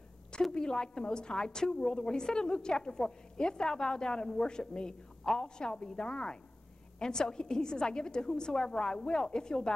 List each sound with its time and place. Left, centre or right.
0.3 s a woman's voice: centre